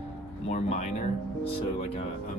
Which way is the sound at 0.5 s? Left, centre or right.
Centre.